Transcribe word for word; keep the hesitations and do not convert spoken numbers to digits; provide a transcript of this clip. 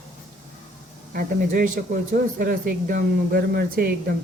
આ તમે જોઈ શકો છો, સરસ એકદમ ગરમર છે એકદમ.